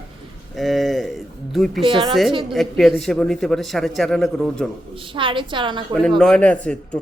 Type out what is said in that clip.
দুই পিস আছে, এক পেয়ার হিসেবে নিতে পারে। 4.5 আনা করে ওজন। 4.5 আনা করে। মানে 9 আনা আছে।